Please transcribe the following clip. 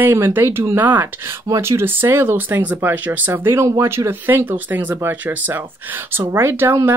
And they do not want you to say those things about yourself. They don't want you to think those things about yourself. So write down that.